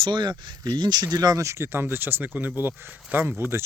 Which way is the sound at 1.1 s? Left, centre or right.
Right.